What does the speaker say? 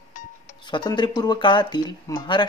स्वातंत्र्यपूर्व काळातील महाराष्ट्र.